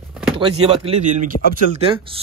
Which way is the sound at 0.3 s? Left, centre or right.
Centre.